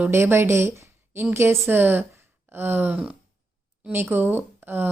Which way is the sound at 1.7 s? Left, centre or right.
Right.